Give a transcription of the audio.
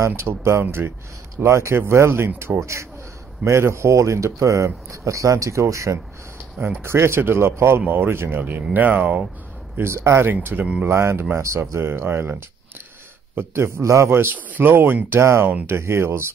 Mantle boundary, like a welding torch, made a hole in the Atlantic Ocean and created the La Palma originally. Now is adding to the landmass of the island. But the lava is flowing down the hills.